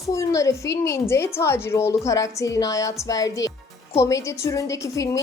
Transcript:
Oyunları filminde Taciroğlu karakterine hayat verdi. Komedi türündeki filmin